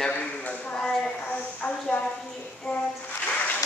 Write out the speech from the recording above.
Hi, I'm Jackie, and.